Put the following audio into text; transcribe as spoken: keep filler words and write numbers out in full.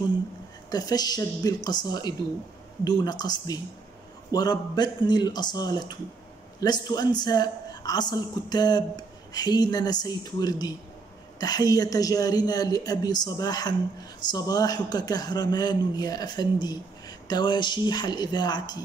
تفشت بالقصائد دون قصدي، وربتني الأصالة. لست أنسى عصا الكتاب حين نسيت وردي. تحية جارنا لأبي صباحا، صباحك كهرمان يا أفندي. تواشيح الإذاعة.